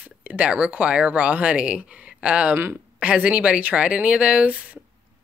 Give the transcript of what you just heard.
that require raw honey. Has anybody tried any of those?